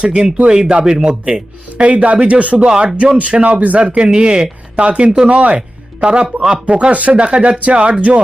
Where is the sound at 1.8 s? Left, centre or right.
Right.